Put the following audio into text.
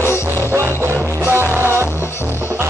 Igual que mi papá.